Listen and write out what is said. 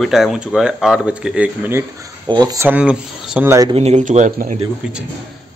Time हो चुका है 8:01 और सनलाइट भी निकल चुका है अपना, ये देखो पीछे।